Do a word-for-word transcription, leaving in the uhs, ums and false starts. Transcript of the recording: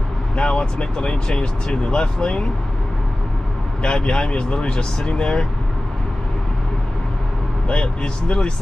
Now I want to make the lane change to the left lane. The guy behind me is literally just sitting there. He's literally